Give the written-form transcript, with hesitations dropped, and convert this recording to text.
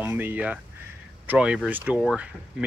On the driver's door.